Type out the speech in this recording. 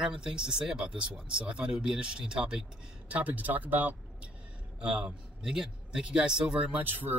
Having things to say about this one, so I thought it would be an interesting topic to talk about. And again, thank you guys so very much for